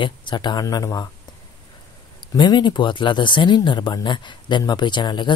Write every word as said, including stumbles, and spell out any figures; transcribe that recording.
සටහන් වනවා. මෙවැනි පුවත් ලද සැනින් නරඹන්න දැන්ම අපේ channel එක.